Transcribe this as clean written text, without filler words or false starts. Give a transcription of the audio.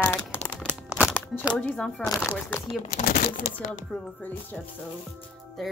And Choji's on front, of course, because he gives his seal of approval for these chips, so.